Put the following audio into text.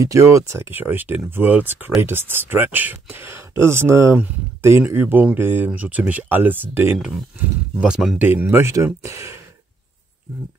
Video zeige ich euch den World's Greatest Stretch. Das ist eine Dehnübung, die so ziemlich alles dehnt, was man dehnen möchte.